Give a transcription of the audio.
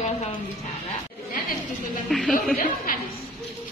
Bicara. Yang dituturkan dalam hadis.